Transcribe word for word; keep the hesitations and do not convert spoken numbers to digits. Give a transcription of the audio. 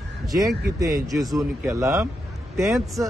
जें कितें जेजून केलां तेंच.